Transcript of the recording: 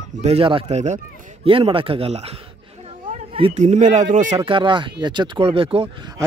ಬೇಜಾರಾಗ್ತಾಯಿದೆ. ಏನು ಮಾಡೋಕ್ಕಾಗಲ್ಲ. ಇನ್ಮೇಲಾದರೂ ಸರ್ಕಾರ ಎಚ್ಚೆತ್ಕೊಳ್ಬೇಕು.